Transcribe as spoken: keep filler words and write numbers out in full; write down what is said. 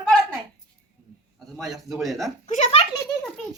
कळत नाही. आता माझ्या जवळ येत हा. कुशा बाटली दे गं.